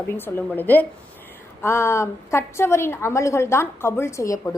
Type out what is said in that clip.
அப்படின்னு சொல்லும் பொழுது கற்றவரின் அமல்கள் தான் கபூல் செய்யப்படும்.